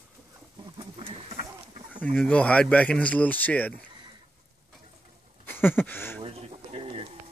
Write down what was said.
I'm gonna go hide back in his little shed. Well, where's your carrier?